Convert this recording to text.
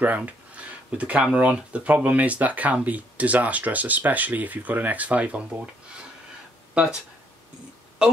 Ground with the camera on. The problem is that can be disastrous, especially if you've got an X5 on board. But